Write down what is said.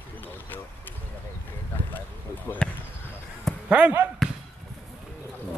Komm!